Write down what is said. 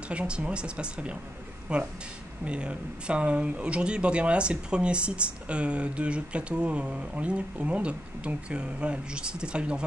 Très gentiment et ça se passe très bien. Voilà. Mais enfin, aujourd'hui, Board Game Arena, c'est le premier site de jeux de plateau en ligne au monde. Donc voilà, le site est traduit dans